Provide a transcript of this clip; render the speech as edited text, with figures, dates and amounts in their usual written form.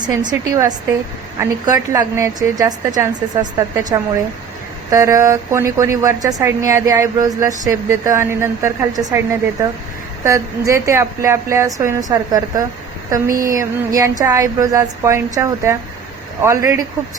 Sensitive असते आणि cut लागण्याचे जास्त चान्सेस असतात त्याच्यामुळे. तर कोणी कोणी वरच्या साईडने आधी आयब्रोजला शेप देतं आणि नंतर खालच्या साईडने देतं. तर जे ते आपल्या आपल्या सोयीनुसार करतं. तर मी यांच्या आयब्रोज आज पॉईंटच्या होत्या ऑलरेडी खूप.